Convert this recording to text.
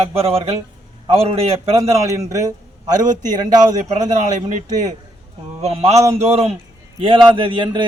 அக்பர் அவர்கள் அவருடைய பிறந்த நாள் இன்று 62வது பிறந்த நாளை முன்னிட்டு மாதந்தோறும் 7ஆம் தேதி அன்று.